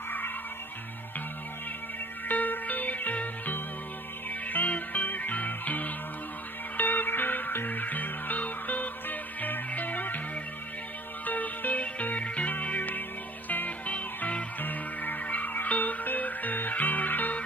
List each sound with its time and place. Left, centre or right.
2.2 s music: left
6.8 s music: left
11.2 s music: left
14.6 s music: left